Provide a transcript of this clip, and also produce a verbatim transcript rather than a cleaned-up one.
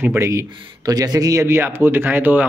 पड़ेगी। तो जैसे कि अभी आपको दिखाएं तो।